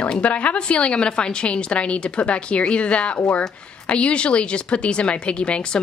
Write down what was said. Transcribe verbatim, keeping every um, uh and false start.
But I have a feeling I'm gonna find change that I need to put back here. Either that or I usually just put these in my piggy bank, so